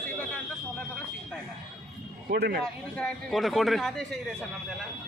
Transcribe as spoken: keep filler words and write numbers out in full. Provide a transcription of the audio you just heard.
ಸಿಗ್ಬೇಕಂತ ಸೌಲಭ್ಯಗಳು ಸಿಗ್ತಾ ಇಲ್ಲ. ಕೊಡ್ರಿ ಮೇಡಮ್. ಇದು ಗ್ರಾಂಟ್ ಕೊಡ್ರಿ, ಕೊಡ್ರಿ. ಆದೇಶ ಇದೆ ಸರ್ ನಮ್ದೆಲ್ಲ.